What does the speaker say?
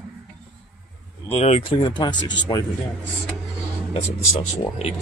Literally cleaning the plastic, just wiping it down. That's what this stuff's for.